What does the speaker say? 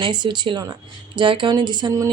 NICU ছিল না, যার কারণে জিসানমণি।